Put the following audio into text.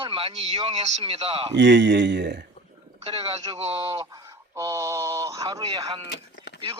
많이 이용했습니다. 예, 예, 예. 그래가지고 하루에 한